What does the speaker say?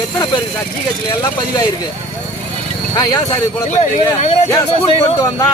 எத்தனை பேருக்கு சார் ஜிஹெச்ல எல்லாம் பதிவாயிருக்கு? ஏன் சார் இது போல பண்றீங்க? ஏன் ஸ்கூல் கொண்டு வந்தா?